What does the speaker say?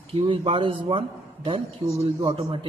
Q bar is 1, then Q will be automatically.